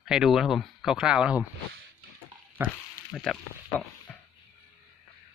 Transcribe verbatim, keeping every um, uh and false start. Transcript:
ให้ดูนะครับผมคร่าวๆนะครับผม มามาจับกล้อง